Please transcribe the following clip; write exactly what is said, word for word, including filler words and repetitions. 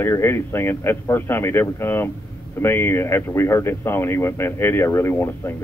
Hear Eddie singing. That's the first time he'd ever come to me after we heard that song, and he went, "Man, Eddie, I really want to sing.